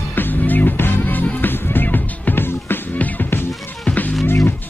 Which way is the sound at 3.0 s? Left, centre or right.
Left.